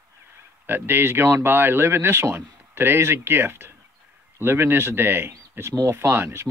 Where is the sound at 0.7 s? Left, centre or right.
Right.